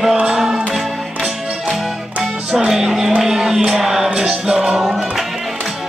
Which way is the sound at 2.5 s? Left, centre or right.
Centre.